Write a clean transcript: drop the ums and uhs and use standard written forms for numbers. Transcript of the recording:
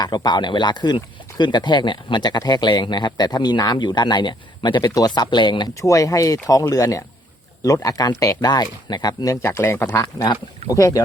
าศเปล่าๆเนี่ยเวลาคลื่นกระแทกเนี่ยมันจะกระแทกแรงนะครับ แต่ถ้ามีน้ำอยู่ด้านในเนี่ยมันจะเป็นตัวซับแรงนะช่วยให้ท้องเรือเนี่ย ลดอาการแตกได้นะครับ เนื่องจากแรงปะทะนะครับโอเคเดี๋ยว